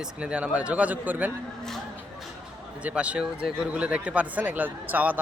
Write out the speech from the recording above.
স্ক্রিনে দেওয়া নাম্বারে যোগাযোগ করবেন। যে পাশেও যে গরুগুলো দেখতে পাচ্ছেন এগুলো চাওয়া।